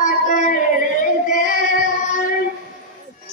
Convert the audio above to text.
कर दे।